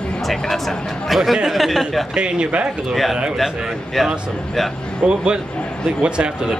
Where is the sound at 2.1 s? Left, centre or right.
Right.